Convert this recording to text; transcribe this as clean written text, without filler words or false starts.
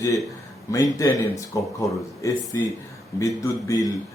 যে মেইনটেনেন্স খরচ, এসি, বিদ্যুৎ বিল,